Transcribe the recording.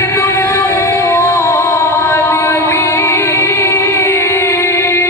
الظالمين.